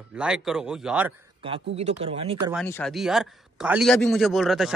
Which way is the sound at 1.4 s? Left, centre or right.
Centre.